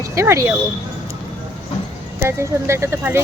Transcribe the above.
আসতে বাড়ি যাবো। তো আজকে সন্ধ্যাটা তো ভালোই।